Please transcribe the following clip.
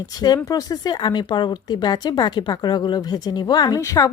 Same প্রসেসে আমি পরবর্তী ব্যাচে বাকি পাকোড়াগুলো ভেজে নিব। আমি সব।